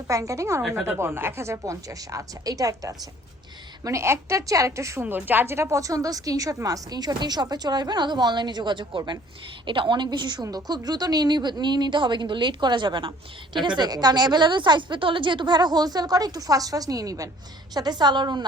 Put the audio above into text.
Pant cutting আর অন্যটা বর্ণ 1050। আচ্ছা, এটা একটা আছে, মানে একটার চেয়ে আরেকটা সুন্দর। যার যেটা পছন্দ স্ক্রিনশট দিয়ে শপে চলে আসবেন অথবা অনলাইনে যোগাযোগ করবেন। এটা অনেক বেশি সুন্দর, খুব দ্রুত নিয়ে নিতে হবে কিন্তু, লেট করা যাবে না, ঠিক আছে? কারণ অ্যাভেলেবেল সাইজ পেতে হলে যেহেতু ভাইরা হোলসেল করে, একটু ফাস্ট ফাস্ট নিয়ে নেবেন। সাথে সালোয়ার।